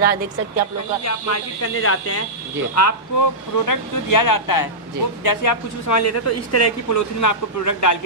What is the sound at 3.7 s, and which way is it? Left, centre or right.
Speech, left.